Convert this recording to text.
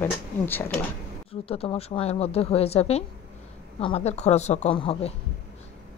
ইনশাআল্লাহ। দ্রুততম সময়ের মধ্যে হয়ে যাবে, আমাদের খরচও কম হবে।